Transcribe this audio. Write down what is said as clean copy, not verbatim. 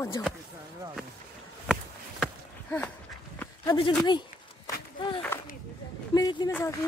जाओ। हाँ, हाँ जल्दी भाई। हाँ, मेरी इतनी में सांस।